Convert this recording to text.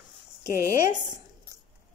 ¿Qué es?